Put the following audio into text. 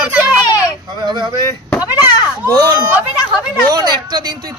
হবে হবে হবে। হবে না। বোন। হবে না, হবে না। বোন, একটা দিন তুই।